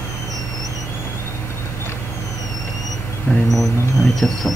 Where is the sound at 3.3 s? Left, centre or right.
Left.